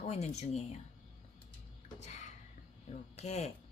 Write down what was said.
하고 있는 중이에요. 자, 이렇게.